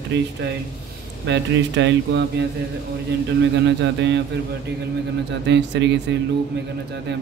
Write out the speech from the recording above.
Battery style को आप यहाँ से हॉरिजॉन्टल में करना चाहते हैं या फिर वर्टिकल में करना चाहते हैं, इस तरीके से लूप में करना चाहते हैं।